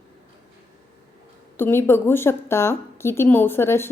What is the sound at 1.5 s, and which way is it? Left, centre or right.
A woman's voice, centre.